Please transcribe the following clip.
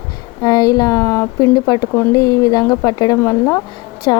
ఇలా పిండి పట్టుకోండి. ఈ విధంగా పట్టడం వల్ల.